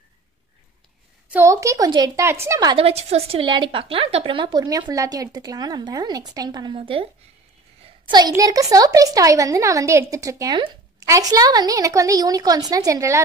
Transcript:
So okay, கொஞ்சம் எடுத்தாச்சு. நம்ம அதை வச்சு ஃபர்ஸ்ட் விளையாடி பார்க்கலாம். அதுக்கப்புறமா பொறுமையாக ஃபுல்லாத்தையும் எடுத்துக்கலாம் நம்ம நெக்ஸ்ட் டைம் பண்ணும்போது. ஸோ இதில் இருக்க சர்ப்ரைஸ் டாய் வந்து நான் வந்து எடுத்துகிட்ருக்கேன். ஆக்சுவலாக வந்து எனக்கு வந்து யூனிகார்ன்ஸ்லாம் ஜென்ரலாக